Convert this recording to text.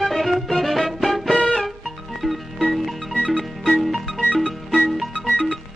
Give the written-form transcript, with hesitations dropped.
(no speech)